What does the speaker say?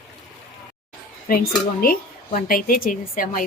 Friends ఇదిగోండి వంట అయితే చేసేసాము.